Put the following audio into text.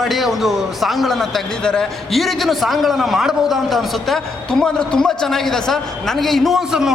ಮಾಡಿ ಒಂದು ಸಾಂಗ್ಗಳನ್ನು ತೆಗೆದಿದ್ದಾರೆ. ಈ ರೀತಿಯೂ ಸಾಂಗ್ಗಳನ್ನು ಮಾಡ್ಬೋದಾ ಅಂತ ಅನಿಸುತ್ತೆ. ತುಂಬ ಅಂದರೆ ತುಂಬ ಚೆನ್ನಾಗಿದೆ ಸರ್. ನನಗೆ ಇನ್ನೂ ಒಂದು ಸಲ.